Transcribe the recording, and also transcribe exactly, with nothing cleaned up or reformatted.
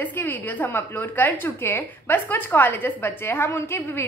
के वीडियोस हम अपलोड कर चुके हैं, बस कुछ कॉलेजेस बचे हैं, हम उनके भी।